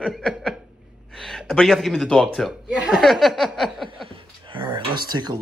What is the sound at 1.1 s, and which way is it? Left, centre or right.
Speech, centre.